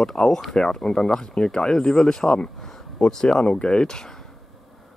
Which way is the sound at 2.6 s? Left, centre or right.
Centre.